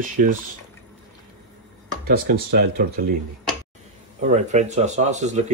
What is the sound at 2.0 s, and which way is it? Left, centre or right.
Speech, right.